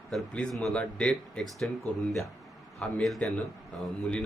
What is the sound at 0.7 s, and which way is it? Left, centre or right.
Speech, centre.